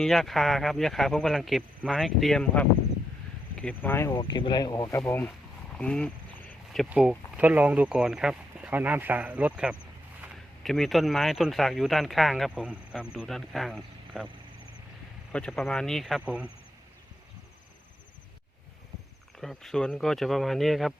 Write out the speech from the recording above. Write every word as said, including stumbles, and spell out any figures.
หญ้าคาครับหญ้าคาผมกำลังเก็บไม้เตรียมครับ เก็บไม้ออกเก็บอะไรออกครับผมผม จะปลูกทดลองดูก่อนครับเอาน้ำสระรดครับ จะมีต้นไม้ต้นสักอยู่ด้านข้างครับผมครับดูด้านข้างครับ ก็จะประมาณนี้ครับผม ครับสวนก็จะประมาณนี้ครับ